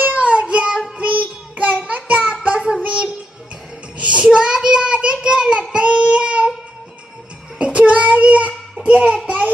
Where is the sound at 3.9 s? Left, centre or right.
Right.